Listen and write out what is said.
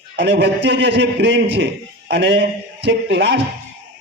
અને વચ્ચે જે છે ગ્રીન છે અને છેક લાસ્ટ.